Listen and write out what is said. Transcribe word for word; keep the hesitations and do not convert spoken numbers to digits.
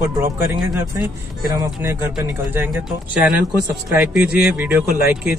Drop करेंगे घर पे, फिर हम अपने घर पे निकल जाएंगे। तो चैनल को सब्सक्राइब कीजिए, वीडियो को लाइक कीजिए।